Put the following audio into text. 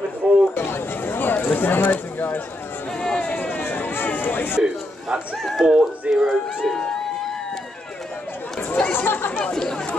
Looking amazing, guys. 2. That's 402.